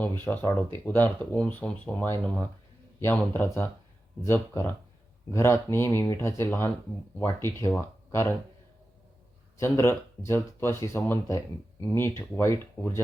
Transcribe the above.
विश्वास वाढवते. उदाहरणार्थ, ओम सोम सोमाय नमः या मंत्राचा जप करा. घरात नेहमी मिठाचे लहान वाटी ठेवा, कारण चंद्र जलतत्वाशी संबंधित आहे. मीठ वाईट ऊर्जा.